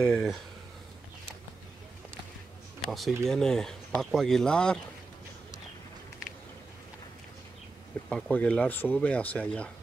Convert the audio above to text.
Así viene Paco Aguilar. Y Paco Aguilar sube hacia allá.